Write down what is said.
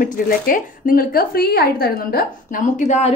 മെറ്റീരിയലൊക്കെ നിങ്ങൾക്ക് ഫ്രീ ആയിട്ട് തരുന്നുണ്ട്. നമുക്കിതാ.